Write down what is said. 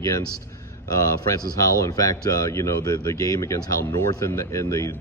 Against Francis Howell. In fact, you know, the game against Howell North in the